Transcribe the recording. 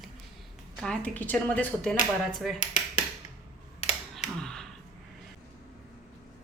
काय ते किचनमध्येच होते ना बराच वेळ. हां.